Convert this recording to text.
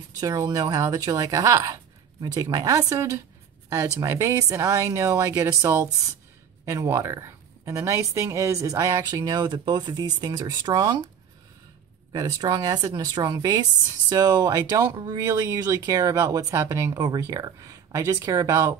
General know-how that you're like, aha, I'm going to take my acid, add it to my base, and I know I get a salt and water. And the nice thing is I actually know that both of these things are strong. I've got a strong acid and a strong base, so I don't really usually care about what's happening over here. I just care about